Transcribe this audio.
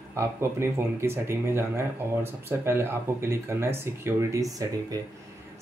आपको अपने फ़ोन की सेटिंग में जाना है और सबसे पहले आपको क्लिक करना है सिक्योरिटी सेटिंग पे।